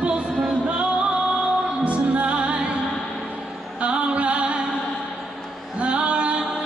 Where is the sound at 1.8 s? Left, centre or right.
Right.